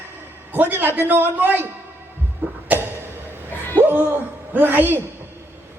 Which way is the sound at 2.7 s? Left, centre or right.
Right.